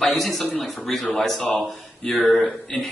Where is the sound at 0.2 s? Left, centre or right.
Centre.